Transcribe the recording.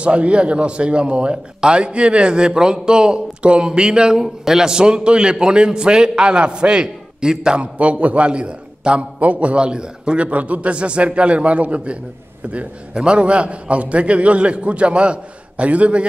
Sabía que no se iba a mover. Hay quienes de pronto combinan el asunto y le ponen fe a la fe y tampoco es válida. Tampoco es válida. Porque pronto usted se acerca al hermano que tiene. Hermano, vea, a usted que Dios le escucha más, ayúdeme en